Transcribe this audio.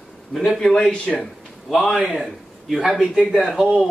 Manipulation, lying. You had me dig that hole.